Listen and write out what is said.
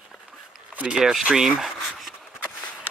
The Airstream.